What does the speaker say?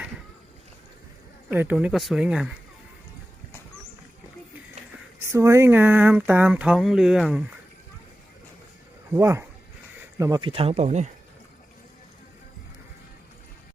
ไอ้ตรงนี้ก็สวยงาม สวยงามตามท้องเรื่อง ว้าว เรามาผิดทางเปล่าเนี่ย